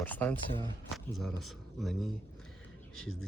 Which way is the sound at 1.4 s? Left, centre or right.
Centre.